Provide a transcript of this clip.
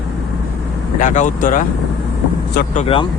Dhaka Uttara, Chittagong.